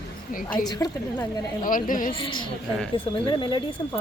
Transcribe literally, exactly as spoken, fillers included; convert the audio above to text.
അയച്ചു കൊടുത്തിട്ടുണ്ട് അങ്ങനെ. All the best. Thank you so much. മെലോഡീസും.